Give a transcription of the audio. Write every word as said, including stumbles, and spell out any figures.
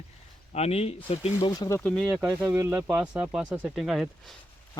आणि सेटिंग बघू शकता तुम्ही, एका एका वेलला पाच सहा पाच सहा सेटिंग आहेत.